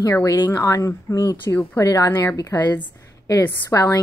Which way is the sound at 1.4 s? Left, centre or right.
Left.